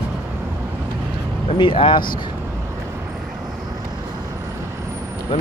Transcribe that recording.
Let me ask.